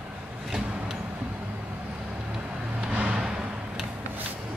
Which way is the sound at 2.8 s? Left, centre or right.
Right.